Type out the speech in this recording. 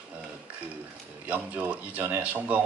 그 영조 이전에 송광호.